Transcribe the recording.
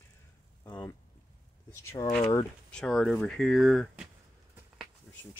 This chard over here. There's some